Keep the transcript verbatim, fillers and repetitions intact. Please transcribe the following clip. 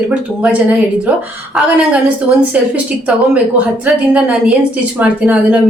ಹೇಳ್ಬಿಟ್ಟು ತುಂಬ ಜನ ಹೇಳಿದರು. ಆಗ ನಂಗೆ ಅನ್ನಿಸ್ತು, ಒಂದು ಸೆಲ್ಫಿ ಸ್ಟಿಕ್ ತೊಗೊಬೇಕು, ಹತ್ರದಿಂದ ನಾನು ಏನು ಸ್ಟಿಚ್ ಮಾಡ್ತೀನೋ ಅದನ್ನು.